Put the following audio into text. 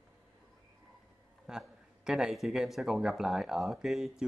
Ha. Cái này thì các em sẽ còn gặp lại ở cái chương.